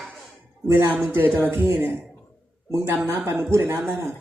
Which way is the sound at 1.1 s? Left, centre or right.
Right.